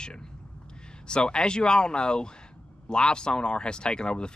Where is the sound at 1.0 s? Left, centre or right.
Left.